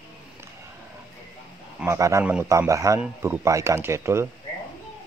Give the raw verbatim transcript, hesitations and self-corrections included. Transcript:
Makanan menu tambahan berupa ikan cetul.